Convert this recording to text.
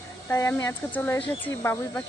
তাই আমি আজকে চলে এসেছি বাবুই পাখি।